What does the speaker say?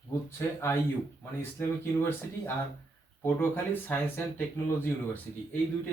গুচ্ছে IU মানে Islamic university R Patuakhali science and technology university, এই দুইটা।